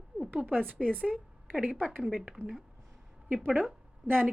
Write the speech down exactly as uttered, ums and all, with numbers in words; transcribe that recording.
ఉప్పు పసుపు వేసి కడిగి పక్కన పెట్టుకున్నాం. ఇప్పుడు దానికి.